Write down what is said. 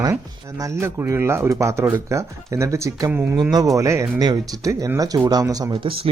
നല്ല കുഴിയുള്ള ഒരു പാത്രം എടുക്കുക. എന്നിട്ട് ചിക്കൻ മുങ്ങുന്ന പോലെ എണ്ണ ഒഴിച്ചിട്ട് എണ്ണ ചൂടാവുന്ന സമയത്ത്.